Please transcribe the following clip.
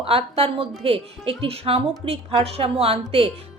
আত্মার মধ্যে একটি সামগ্রিক ভারসাম্য আনতে।